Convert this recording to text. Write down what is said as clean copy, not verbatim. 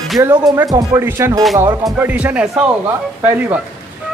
ये लोगों में कंपटीशन होगा और कंपटीशन ऐसा होगा, पहली बात।